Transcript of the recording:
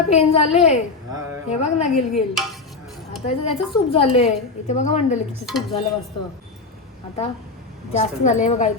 Pen झाले. हे बघ ना गिलगिल. आता याचं सूप झाले. इथे बघा मंडळी, किती सूप झालं मस्त. आता जास्त झाले बघा.